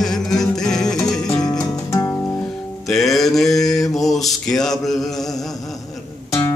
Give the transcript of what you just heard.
Tenemos que hablar.